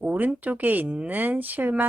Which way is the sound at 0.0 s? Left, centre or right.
Right.